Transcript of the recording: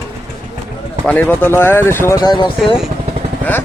পানির বোতল হয় যে শুভ সাহেব আসছে। হ্যাঁ।